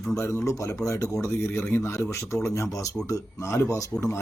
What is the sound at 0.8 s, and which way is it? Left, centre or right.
Speech, left.